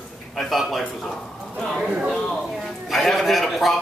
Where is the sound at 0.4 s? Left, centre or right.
Centre.